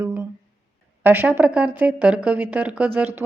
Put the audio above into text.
अशा प्रकारचे तर्कवितर्क जर तू.